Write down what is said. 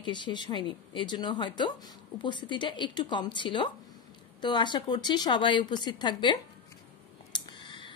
শেষ হয়নি, এর জন্য হয়তো উপস্থিতিটা একটু কম ছিল। তো আশা করছি সবাই উপস্থিত থাকবে।